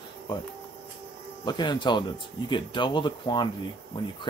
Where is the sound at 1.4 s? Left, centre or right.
Centre.